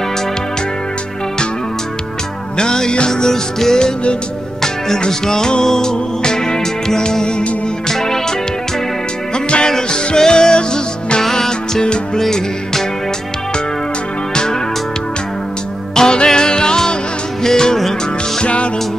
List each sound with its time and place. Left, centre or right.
2.5 s music: centre
9.7 s music: centre
14.3 s music: centre
15.9 s music: centre
18.4 s music: left